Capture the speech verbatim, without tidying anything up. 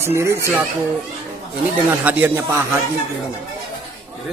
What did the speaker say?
Sendiri selaku ini dengan hadirnya Pak Haji gimana?